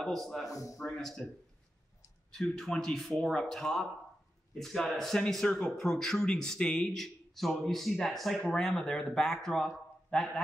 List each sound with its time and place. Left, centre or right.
0.0 s speech: centre
0.5 s speech: left
0.7 s speech: centre
2.3 s speech: centre